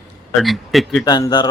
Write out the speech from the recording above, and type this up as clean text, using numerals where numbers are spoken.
Ticket अंदर।